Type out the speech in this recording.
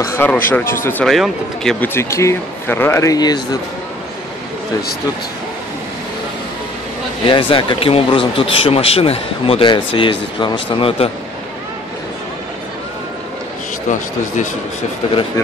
Хороший чувствуется район, тут такие бутики, Феррари ездят. То есть тут, я не знаю, каким образом тут еще машины умудряются ездить, потому что, ну, это... Что здесь уже все фотографируют.